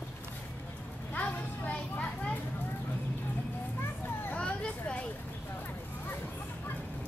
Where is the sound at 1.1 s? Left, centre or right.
Left.